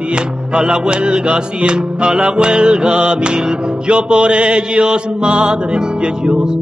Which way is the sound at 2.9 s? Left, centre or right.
Right.